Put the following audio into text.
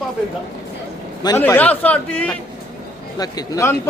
आणि यासाठी नक्कीच. मनपा.